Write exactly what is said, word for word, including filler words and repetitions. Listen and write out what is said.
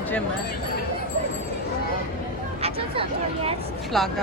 Idziemy. A to co to jest? Flaga.